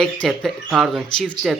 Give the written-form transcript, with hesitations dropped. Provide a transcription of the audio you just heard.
Tek tepe, pardon, çift tepe.